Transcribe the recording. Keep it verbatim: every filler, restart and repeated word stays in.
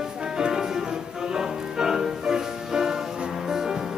Beginning to look a lot like Christmas.